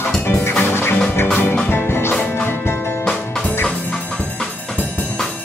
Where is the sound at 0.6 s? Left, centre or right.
Left.